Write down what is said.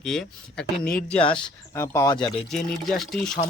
একটি নির্যাস পাওয়া যাবে, যে নির্যাসটি।